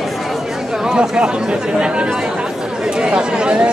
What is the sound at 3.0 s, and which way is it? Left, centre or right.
Speech, centre.